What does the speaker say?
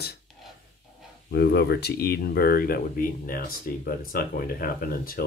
Move over to Edinburgh. That would be nasty, but it's not going to happen until